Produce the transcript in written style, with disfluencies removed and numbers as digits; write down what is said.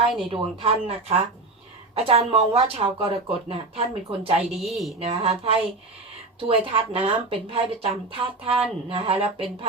ในดวงท่านนะคะ อาจารย์มองว่าชาวกรกฎนะท่านเป็นคนใจดีนะคะไพ่ ถ้วยธาตุน้ำเป็นไพ่ประจำธาตุท่านนะคะและเป็นไพ่